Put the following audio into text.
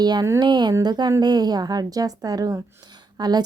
ఇవన్నీ ఎందుకండి హర్ట్ చేస్తారు? అలా.